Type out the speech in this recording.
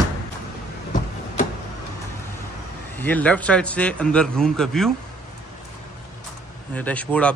ये left side से अंदर रूम का व्यू, डैशबोर्ड आप।